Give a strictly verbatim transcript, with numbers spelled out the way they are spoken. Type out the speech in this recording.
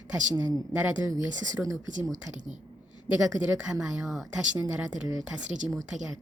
다시는 나라들 위에 스스로 높이지 못하리니 내가 그들을 감하여 다시는 나라들을 다스리지 못하게 할.